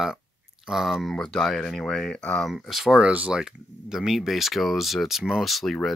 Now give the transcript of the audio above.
With diet anyway. As far as like the meat base goes, it's mostly red.